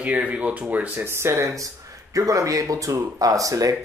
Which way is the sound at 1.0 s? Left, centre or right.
Right.